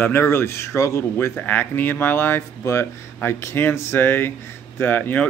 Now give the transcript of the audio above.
I've never really struggled with acne in my life, but I can say that, you know,